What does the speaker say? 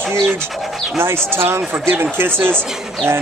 Huge, nice tongue for giving kisses. And